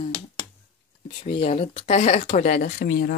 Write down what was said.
بشوية على الدقائق ولا على خميره.